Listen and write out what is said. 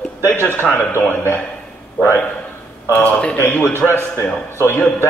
They just kind of doing that, right? And you address them. So you're